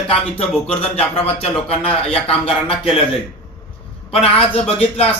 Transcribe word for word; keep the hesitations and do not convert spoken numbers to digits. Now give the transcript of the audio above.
काम इथं भोकरदन जाफराबादच्या लोकांना, या कामगारांना केलं जाईल. पण आज बघितलं.